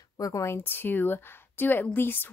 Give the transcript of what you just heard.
We're going to do at least